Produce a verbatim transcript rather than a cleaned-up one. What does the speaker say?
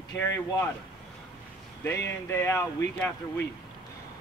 Carry water, day in, day out, week after week.